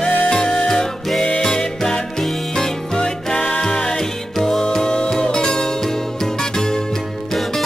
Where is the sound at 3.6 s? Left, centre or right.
Centre.